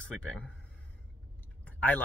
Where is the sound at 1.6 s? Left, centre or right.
Centre.